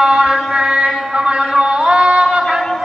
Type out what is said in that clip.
連盟様よ。